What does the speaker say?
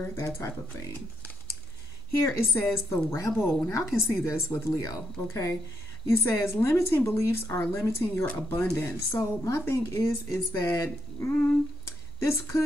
That type of thing. Here it says the rebel. Now I can see this with Leo, okay? It says limiting beliefs are limiting your abundance. So my thing is that this could